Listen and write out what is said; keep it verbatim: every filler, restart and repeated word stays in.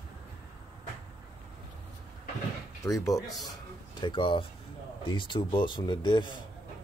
Three bolts. Take off these two bolts from the diff.